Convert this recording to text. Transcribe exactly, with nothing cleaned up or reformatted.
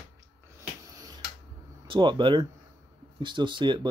It's a lot better. You can still see it, but